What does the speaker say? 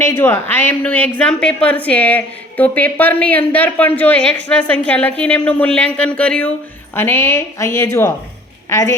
જુઓ, આ એમનું એક્ઝામ પેપર છે, તો પેપરની અંદર પણ જો એક્સ્ટ્રા સંખ્યા લખીને એમનું મૂલ્યાંકન કર્યું. અને અહીંયા જુઓ, આજે.